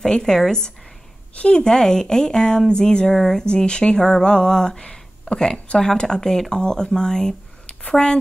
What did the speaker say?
Fairs, he, they, AM, Zer, Z, she, her, blah, blah. Okay, so I have to update all of my friends.